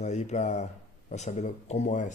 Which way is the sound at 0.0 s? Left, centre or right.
Left.